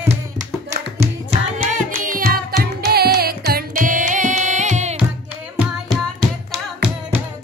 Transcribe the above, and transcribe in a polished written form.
गड्डी चलदी आ कंढे कंढे। अग्गे माया ने तां।